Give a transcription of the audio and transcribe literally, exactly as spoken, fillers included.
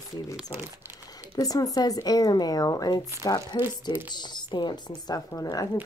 See these ones. This one says airmail, and it's got postage stamps and stuff on it. I think